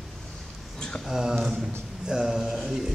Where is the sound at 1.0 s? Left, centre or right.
Centre.